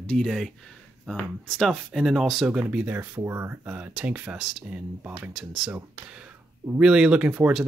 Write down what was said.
D-Day stuff, and then also going to be there for Tank Fest in Bovington. So really looking forward to